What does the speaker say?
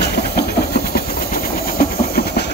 (no speech)